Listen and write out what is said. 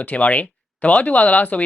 ထင်ပါတယ်။သဘောတူပါသလားဆိုပြီး။